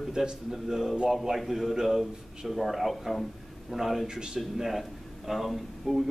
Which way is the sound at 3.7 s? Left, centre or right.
Centre.